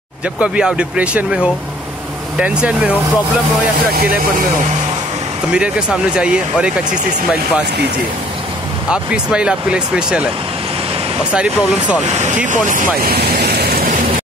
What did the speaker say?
जब कभी आप डिप्रेशन में हो, टेंशन में हो, प्रॉब्लम में हो या फिर अकेलेपन में हो, तो मिरर के सामने जाइए और एक अच्छी सी स्माइल पास कीजिए। आपकी स्माइल आपके लिए स्पेशल है और सारी problem solve. Keep on smile.